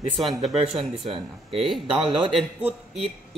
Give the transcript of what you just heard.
This one, the version, this one. Okay, download and put it.